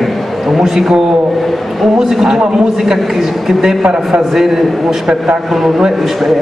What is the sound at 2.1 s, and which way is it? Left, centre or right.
A man's voice, centre.